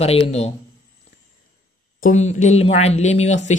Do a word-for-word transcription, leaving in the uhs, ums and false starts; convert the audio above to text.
പറയുന്നു, ഖും ലിൽ മുഅല്ലിമി.